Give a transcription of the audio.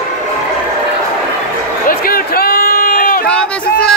Let's go, Tom! Tom, this is it!